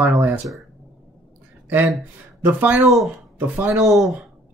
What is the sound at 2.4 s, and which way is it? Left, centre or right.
Speech, right.